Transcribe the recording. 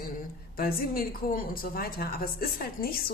Basilikum und so weiter. Aber es ist halt nicht so,